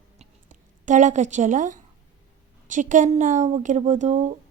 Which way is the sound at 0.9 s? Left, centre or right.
Right.